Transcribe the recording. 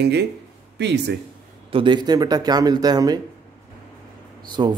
P से। तो देखते हैं बेटा क्या मिलता है हमें। सो।